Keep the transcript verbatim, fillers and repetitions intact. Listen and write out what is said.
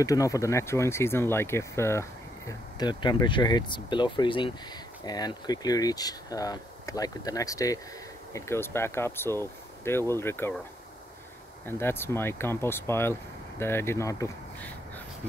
Good to know for the next growing season, like if uh, the temperature hits below freezing and quickly reach uh, like the next day it goes back up, so they will recover. And that's my compost pile that I did not do.